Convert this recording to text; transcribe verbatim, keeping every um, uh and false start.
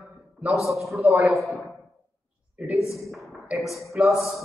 Now substitute the value of p. It is x plus.